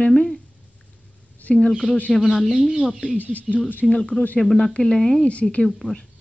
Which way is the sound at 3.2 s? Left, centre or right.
Left.